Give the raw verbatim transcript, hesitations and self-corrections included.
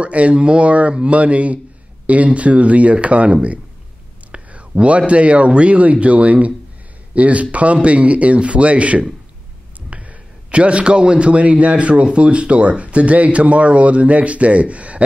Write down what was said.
And more money into the economy. What they are really doing is pumping inflation. Just go into any natural food store today, tomorrow, or the next day.